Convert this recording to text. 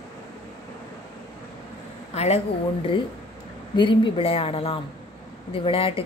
அலகு 1, விரும்பி விளையாடலாம். இது விளையாட்டு.